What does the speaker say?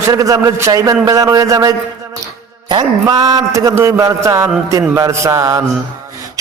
কাছে আপনি চাইবেন, বেজার হয়ে যাবে। একবার থেকে দুইবার চান, তিনবার চান।